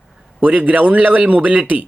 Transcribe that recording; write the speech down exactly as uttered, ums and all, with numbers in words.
ഒരു ground level mobility.